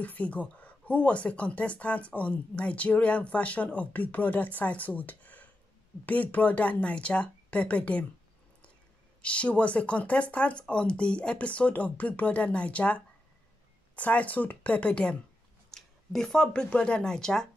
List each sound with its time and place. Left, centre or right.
0.0 s speech: left
9.2 s speech: left
15.7 s speech: centre